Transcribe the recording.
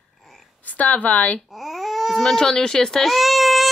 Wstawaj. Zmęczony już jesteś?